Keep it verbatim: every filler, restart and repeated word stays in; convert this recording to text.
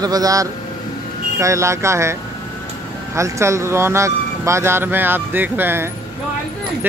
बाजार का इलाका है, हलचल रौनक बाजार में आप देख रहे हैं।